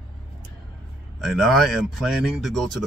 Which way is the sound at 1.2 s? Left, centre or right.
Centre.